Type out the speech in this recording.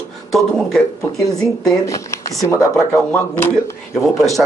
Todo mundo quer, porque eles entendem que se mandar para cá uma agulha, eu vou prestar.